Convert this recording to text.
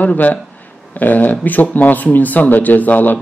Ve birçok masum insan da ceza alabilir.